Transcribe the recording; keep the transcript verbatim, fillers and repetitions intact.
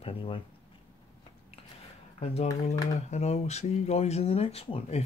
Anyway. And I will, uh, and I will see you guys in the next one. If